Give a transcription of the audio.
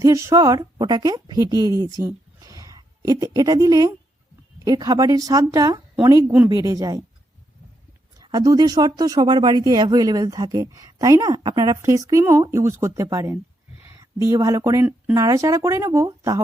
দুধের সর ওটাকে ফেটিয়ে দিয়েছি। এটা দিলে এর খাবারের স্বাদটা অনেক গুণ বেড়ে যায়। আর দুধের সর তো সবার বাড়িতে অ্যাভেলেবেল থাকে, তাই না? আপনারা ফ্রেশ ক্রিমও ইউজ করতে পারেন। দিয়ে ভালো করে নাড়াচাড়া করে নেব। তাহলে।